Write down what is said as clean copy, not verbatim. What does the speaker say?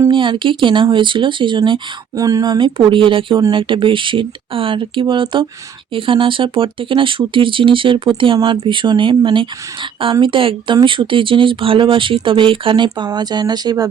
এমনি আর কি কেনা হয়েছিল, সেই জন্যে অন্য আমি পরিয়ে রাখি অন্য একটা বেডশিট। আর কি বলতো, এখানে আসার পর থেকে না সুতির জিনিসের প্রতি আমার ভীষণই, মানে আমি তো একদমই সুতির জিনিস ভালোবাসি, তবে এখানে পাওয়া যায় না সেইভাবে।